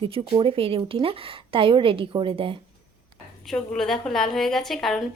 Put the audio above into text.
কিছু করে পেরে উঠি না, তাই ও রেডি করে দেয়। চোখগুলো দেখো লাল হয়ে গেছে, কারণ।